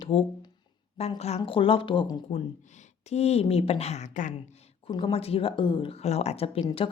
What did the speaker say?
ทุกข์ บางครั้งคนรอบตัวของคุณ ที่มีปัญหากัน คุณก็มักจะคิดว่าเออเราอาจจะเป็นเจ้า